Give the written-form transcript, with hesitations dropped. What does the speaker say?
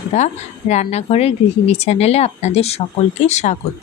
রান্নাঘরের গৃহিণী চ্যানেলে আপনাদের সকলকে স্বাগত।